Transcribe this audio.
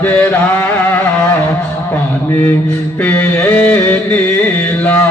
পানি পেয়ে নিলাম।